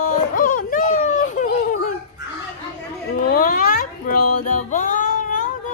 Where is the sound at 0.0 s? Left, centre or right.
Left.